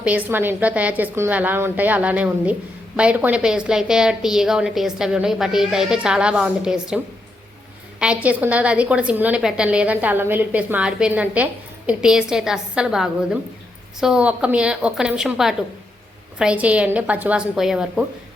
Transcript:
Paste మన ఇంట్లో తయారు చేసుకున్నది ఎలా ఉంటాయో అలానే ఉంది. బయట కొన్ని పేస్ట్లు అయితే తీయగా ఉన్న టేస్ట్ అవి ఉన్నాయి, బట్ ఇది అయితే చాలా బాగుంది టేస్ట్. యాడ్ చేసుకున్న తర్వాత అది కూడా సిమ్లోనే పెట్టండి, లేదంటే అల్లం వెల్లుల్లి పేస్ట్ మాడిపోయిందంటే మీకు టేస్ట్ అయితే అస్సలు బాగోదు. సో ఒక్క నిమిషం పాటు ఫ్రై చేయండి పచ్చివాసన పోయే వరకు.